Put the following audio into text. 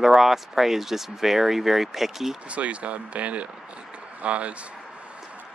The osprey is just very, very picky. Looks like he's got bandit like eyes.